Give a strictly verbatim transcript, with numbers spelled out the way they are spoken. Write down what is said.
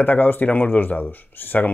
Atacados tiramos dos dados. Si sacamos